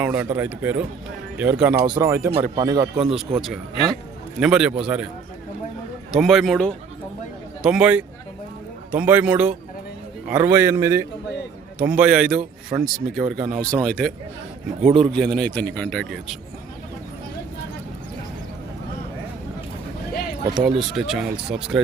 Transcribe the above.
అంట రైతు పేరు. ఎవరికైనా అవసరం అయితే మరి పని కట్టుకొని చూసుకోవచ్చు కదా. నెంబర్ చెప్పు ఒకసారి. 93 90 93 68 95. ఫ్రెండ్స్, మీకు ఎవరికైనా అవసరం అయితే గూడూరుకు చెందిన ఇతన్ని కాంటాక్ట్ చేయొచ్చు. కొత్త వాళ్ళు చూస్తే ఛానల్ సబ్స్క్రైబ్.